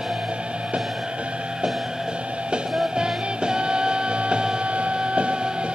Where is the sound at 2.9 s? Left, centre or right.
Right.